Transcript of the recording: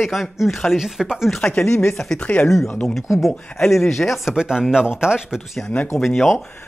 Est quand même ultra léger, ça fait pas ultra quali, mais ça fait très alu, hein. Donc du coup, bon, elle est légère, ça peut être un avantage, ça peut être aussi un inconvénient.